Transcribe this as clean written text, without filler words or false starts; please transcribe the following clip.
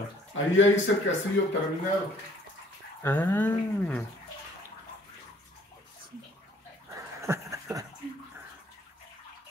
Ahí ya hice el castillo terminado. Ah.